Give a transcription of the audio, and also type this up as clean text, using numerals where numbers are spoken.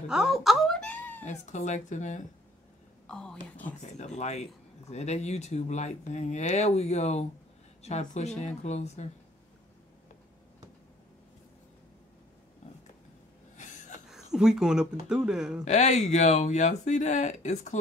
Oh, it is. It's collecting it. Oh, yeah. I can't see Okay, the light. Is that that YouTube light thing? There we go. Try to push in closer. Okay. We going up and through there. There you go. Y'all see that? It's